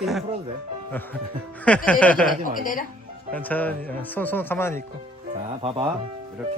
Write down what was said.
힘 풀어도 돼. 어깨 내려. 어깨 내려. 천천히. 손 가만히 있고. 자, 봐봐. 이렇게.